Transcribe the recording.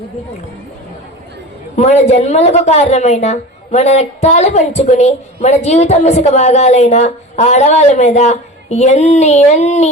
మన జన్మలకు కారణమైన, మన రక్తాలు పంచుకుని మన జీవితంలో సుఖ భాగాలైన ఆడవాళ్ళ మీద ఎన్ని ఎన్ని.